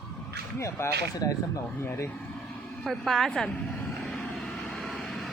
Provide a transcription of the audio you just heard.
เมียปลาก็เสียดายสำเหนาเมียเด้ คอยปลาสัน